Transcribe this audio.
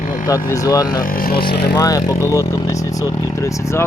Ну, так візуально зносу немає, по колодкам десь відсотків 30.